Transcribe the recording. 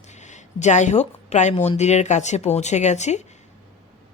যাই হোক, প্রায় মন্দিরের কাছে পৌঁছে গেছি।